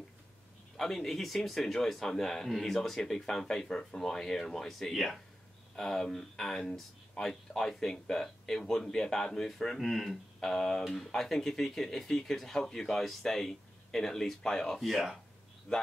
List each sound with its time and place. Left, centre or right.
0.7 s speech: centre
15.7 s speech: centre